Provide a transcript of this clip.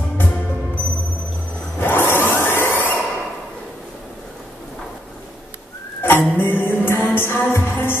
A million times have passed.